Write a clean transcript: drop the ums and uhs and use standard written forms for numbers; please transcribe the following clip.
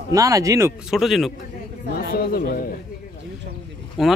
না না, ঝিনুক, ছোট ঝিনুক। ওনার।